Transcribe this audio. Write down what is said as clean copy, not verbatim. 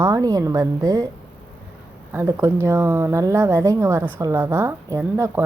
Onion வந்து அது கொஞ்சம் நல்லா விதைங்க வர சொல்ல தான் எந்த.